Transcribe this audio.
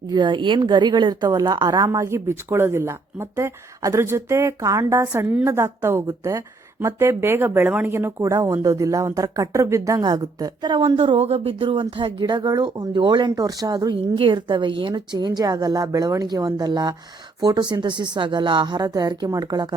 ಏನು ಗರಿಗಳಿರ್ತಾವಲ್ಲ, ಆರಾಮಾಗಿ ಬಿಚ್ಕೊಳ್ಳೋದಿಲ್ಲ. ಮತ್ತೆ ಅದ್ರ ಜೊತೆ ಕಾಂಡ ಸಣ್ಣದಾಗ್ತಾ ಹೋಗುತ್ತೆ, ಮತ್ತೆ ಬೇಗ ಬೆಳವಣಿಗೆನೂ ಕೂಡ ಹೊಂದೋದಿಲ್ಲ, ಒಂಥರ ಕಟ್ರ ಬಿದ್ದಂಗೆ ಆಗುತ್ತೆ. ಈ ಥರ ಒಂದು ರೋಗ ಬಿದ್ದಿರುವಂತಹ ಗಿಡಗಳು ಒಂದು 7-8 ವರ್ಷ ಆದರೂ ಹಿಂಗೆ ಇರ್ತವೆ, ಏನು ಚೇಂಜೇ ಆಗಲ್ಲ, ಬೆಳವಣಿಗೆ ಹೊಂದಲ್ಲ, ಫೋಟೋಸಿಂಥಸಿಸ್ ಆಗಲ್ಲ, ಆಹಾರ ತಯಾರಿಕೆ ಮಾಡ್ಕೊಳಕ್.